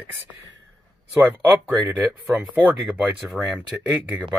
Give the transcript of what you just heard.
So I've upgraded it from 4 gigabytes of RAM to 8 GB.